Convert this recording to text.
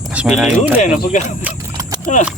Mas maraming Pili huli, ano pag... Ano?